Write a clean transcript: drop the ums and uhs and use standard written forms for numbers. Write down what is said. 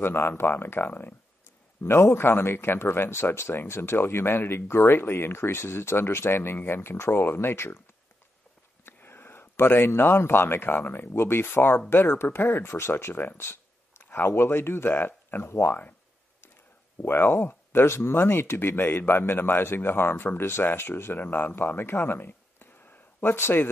A non-POM economy. No economy can prevent such things until humanity greatly increases its understanding and control of nature. But a non-POM economy will be far better prepared for such events. How will they do that, and why? Well, there's money to be made by minimizing the harm from disasters in a non-POM economy. Let's say